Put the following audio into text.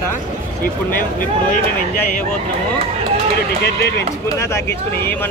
ఇప్పుడు పోయి మేము ఎంజాయ్ చేయబోతున్నాము. మీరు టికెట్ రేట్ పెంచుకున్నా తగ్గించుకున్నా ఏమన్నా.